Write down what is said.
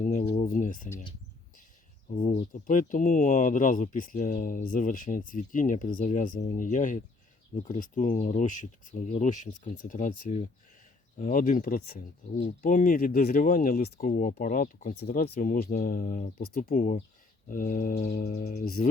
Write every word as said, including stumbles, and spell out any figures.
Кореневого внесення. Вот. Поэтому одразу після завершення цвітіння при зав'язуванні ягід використовуємо розчин, розчин з концентрацією один відсоток. По мірі дозрівання листкового апарату концентрацію можна поступово е,